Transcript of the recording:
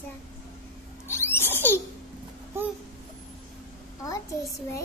All this way.